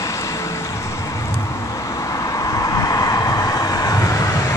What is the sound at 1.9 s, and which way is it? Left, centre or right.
Vehicle, left.